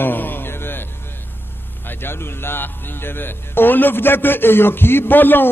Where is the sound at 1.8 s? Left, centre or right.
Left.